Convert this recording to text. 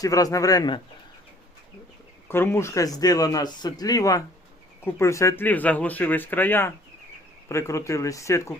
Всі в разное время. Кормушка сделана з отлива. Купився отлив, заглушились края, прикрутили сітку.